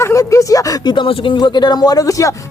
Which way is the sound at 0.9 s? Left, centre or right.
Left.